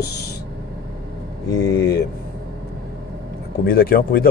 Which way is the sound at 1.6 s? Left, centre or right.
Left.